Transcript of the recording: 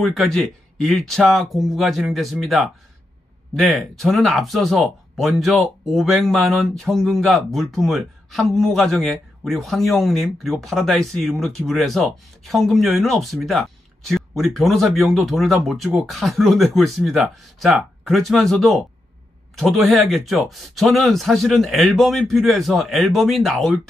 5일까지 1차 공구가 진행됐습니다. 네, 저는 앞서서 먼저 500만 원 현금과 물품을 한부모 가정에 우리 황영웅님 그리고 파라다이스 이름으로 기부를 해서 현금 여유는 없습니다. 지금 우리 변호사 비용도 돈을 다 못 주고 카드로 내고 있습니다. 자, 그렇지만서도 저도 해야겠죠. 저는 사실은 앨범이 필요해서 앨범이 나올